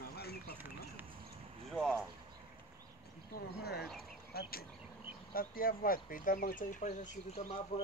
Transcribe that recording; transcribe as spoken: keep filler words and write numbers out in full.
Izua. Tati amat, pita mang cai pai sa situ ta mapu.